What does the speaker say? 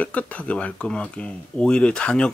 깨끗하게 말끔하게 오일의 잔여.